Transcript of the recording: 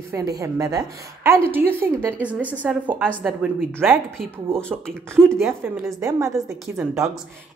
Defend her mother? And do you think that it's necessary for us that when we drag people, we also include their families, their mothers, their kids and dogs?